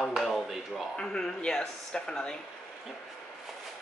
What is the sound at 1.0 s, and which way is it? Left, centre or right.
Speech, centre.